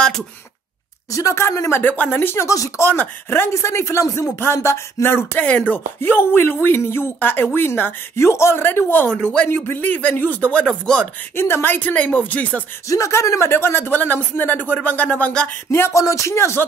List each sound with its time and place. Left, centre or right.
1.1 s speech: left
1.8 s speech: left
2.4 s speech: left
2.8 s speech: left
5.4 s speech: centre
5.9 s speech: left
8.2 s speech: left; by 9.5 s centre
9.5 s speech: left; by 11.1 s centre
11.3 s speech: left
12.8 s speech: left; by 15.5 s centre
15.7 s speech: left